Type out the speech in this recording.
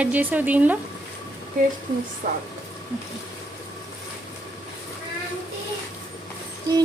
Add చేసావు దీనిలో? Tasting salt.